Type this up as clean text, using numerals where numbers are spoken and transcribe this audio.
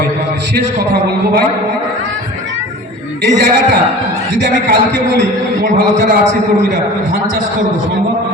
শেষ কথা বলবো ভাই, এই জায়গাটা যদি আমি কালকে বলি তোমার ভালো যারা আছে কর্মীরা ধান চাষ করবো, সম্ভব?